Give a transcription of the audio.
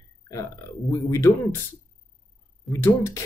We don't.